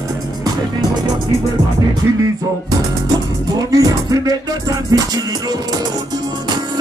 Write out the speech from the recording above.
Anyway you see where the kill is up. Money have to make the time to kill it up.